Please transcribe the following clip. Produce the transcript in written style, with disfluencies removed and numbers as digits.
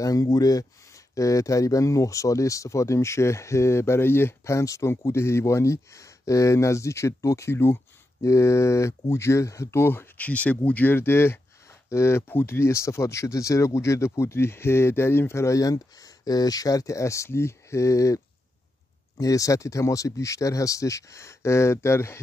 انگور تقریبا 9 ساله استفاده می‌شه. برای 5 تن کود حیوانی نزدیک 2 کیلو گوجرد، 2 کیسه گوگرد پودری استفاده شده. چرا گوگرد پودری؟ در این فرایند شرط اصلی سطح تماس بیشتر هستش. در.